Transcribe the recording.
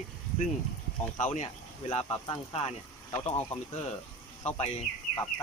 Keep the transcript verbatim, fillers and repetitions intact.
ซึ่งของเขาเนี่ยเวลาปรับตั้งค่าเนี่ยเราต้องเอาคอมพิวเตอร์เข้าไปปรับ